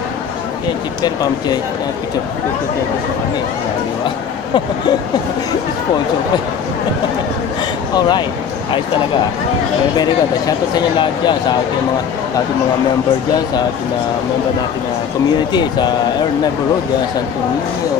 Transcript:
Yan, chip pen, pang picture picture picture pa kami. Di ba? Sponsor pa. Alright. Ayos talaga. Very, very good. Shoutout sa inyo lahat dyan, sa ating mga member dyan, sa ating member natin na community, sa Air Neighborhood dyan, Santo Niño.